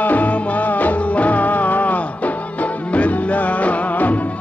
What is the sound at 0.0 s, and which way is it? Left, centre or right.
Music, left.